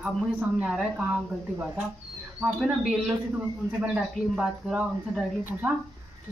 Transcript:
अब मुझे समझ में आ रहा है कहाँ गलती हुआ था। वहाँ पे ना BLO थी, तो उनसे मैंने डायरेक्टली बात करा, उनसे डायरेक्टली पूछा। तो।